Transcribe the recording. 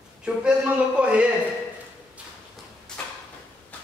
Tio Pedro mandou correr.